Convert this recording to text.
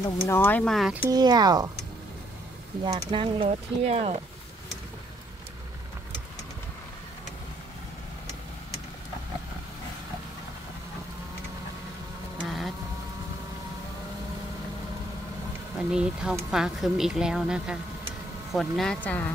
หนุ่มน้อยมาเที่ยว อยากนั่งรถเที่ยว วันนี้ท้องฟ้าครึ้มอีกแล้วนะคะ ฝนน่าจะ